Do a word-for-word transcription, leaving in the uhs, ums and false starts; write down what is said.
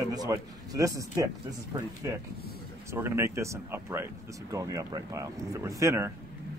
And this is what, so this is thick. This is pretty thick. So we're gonna make this an upright. This would go in the upright pile. If it were thinner,